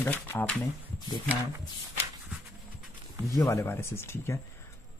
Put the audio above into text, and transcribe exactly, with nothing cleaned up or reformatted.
अंदर आपने देखना है ये वाले वायरसेस, ठीक है।